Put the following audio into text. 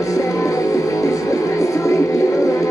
This is the best time in your life.